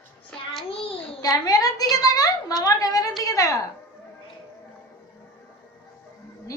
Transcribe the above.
ক্যামেরার দিকে তাকা, মামার ক্যামেরার দিকে তাকা।